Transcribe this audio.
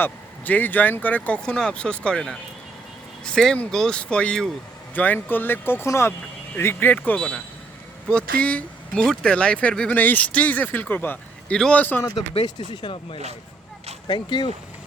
যেই জয়েন করে কখনো আফসোস করে না। Same goes for you. Join করলে কখনো রিগ্রেট করবে না। প্রতি মুহূর্তে লাইফের বিভিন্ন স্টেজে ফিল করবা, it was one of the best decision of my life. Thank you.